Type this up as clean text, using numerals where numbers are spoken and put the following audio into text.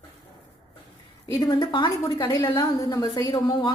இது வந்து பானிபூரி கடையிலலாம் வந்து நம்ம செய்கிறோமோ.